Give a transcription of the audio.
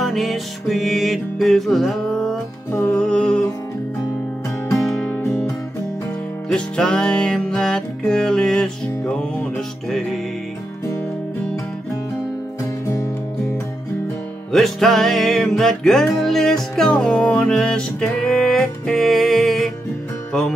Is sweet with love. This time that girl is gonna stay. This time that girl is gonna stay. For